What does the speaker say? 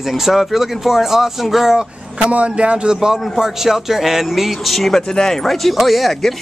So if you're looking for an awesome girl, come on down to the Baldwin Park Shelter and meet Sheba today. Right, Sheba? Oh yeah, give.